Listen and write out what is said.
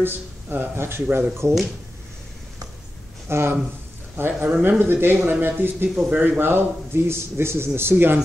Actually rather cold. I remember the day when I met these people very well. This is in the Suyan